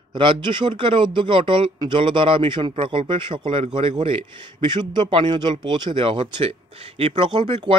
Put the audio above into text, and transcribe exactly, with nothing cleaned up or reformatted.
রাজ্য সরকারের উদ্যোগে অটল জলধারা মিশন প্রকল্পের সকলের ঘরে ঘরে বিশুদ্ধ পানীয় জল পৌঁছে দেওয়া হচ্ছে। এই প্রকল্পে।